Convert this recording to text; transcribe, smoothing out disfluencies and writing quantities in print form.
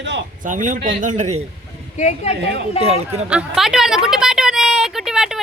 സമയം 12:30. കുട്ടി കളിക്കുന്ന. പാട്ട് പാടുന്ന കുട്ടി, പാട്ട് പാടുന്നേ കുട്ടി, പാട്ട്.